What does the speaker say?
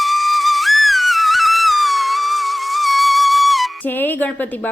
Jay Ganpati.